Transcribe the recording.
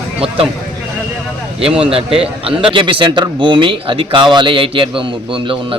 మొత్తం ఏముందంటే అందరికీ సెంటర్ భూమి అది కావాలి, 8 ఇయర్ భూమిలో ఉన్న.